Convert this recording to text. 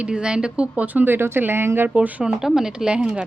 ডিজাইনটা খুব পছন্দ। এটা হচ্ছে লেহেঙ্গার পোর্শনটা, মানে এটা লেহেঙ্গা।